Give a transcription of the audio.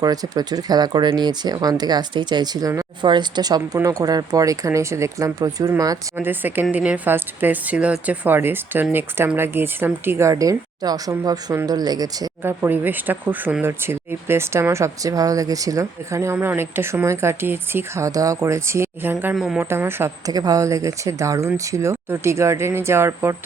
করেছে, প্রচুর খেলা করে নিয়েছে, ওখান থেকে আসতেই চাইছিল না। ফরেস্টটা সম্পূর্ণ ঘোরার পর এখানে এসে দেখলাম প্রচুর মাছ। আমাদের সেকেন্ড দিনের ফার্স্ট প্লেস ছিল হচ্ছে ফরেস্ট। নেক্সট আমরা গিয়েছিলাম টি গার্ডেন। এটা অসম্ভব সুন্দর লেগেছে, এখানকার পরিবেশটা খুব সুন্দর ছিল। এই প্লেসটা আমার সবচেয়ে ভালো লেগেছিল। এখানে আমরা অনেকটা সময় কাটিয়েছি, খাওয়া দাওয়া করেছি। এখানকার মোমোটা আমার সব থেকে ভালো লেগেছে, দারুণ ছিল। তো টি গার্ডেনে যাওয়ার পর।